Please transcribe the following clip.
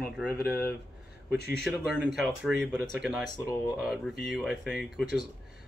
Derivative, which you should have learned in Cal 3, but it's like a nice little review, I think, which is